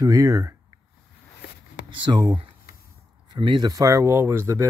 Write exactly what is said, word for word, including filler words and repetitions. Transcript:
To here. So for me, the firewall was the best.